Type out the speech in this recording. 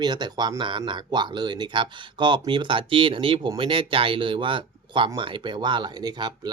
นะแต่ความหนาหนากว่าเลยนะครับก็มีภาษาจีนอันนี้ผมไม่แน่ใจเลยว่าความหมายแปลว่าอะไรนะครับ